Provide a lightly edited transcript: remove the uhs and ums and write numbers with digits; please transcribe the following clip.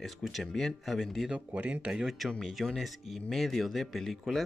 Escuchen bien, ha vendido 48 millones y medio de películas.